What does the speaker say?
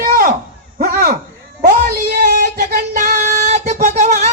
હા, બોલીએ જગન્નાથ ભગવાન.